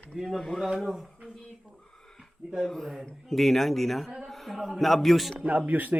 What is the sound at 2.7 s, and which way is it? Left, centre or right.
Speech, centre.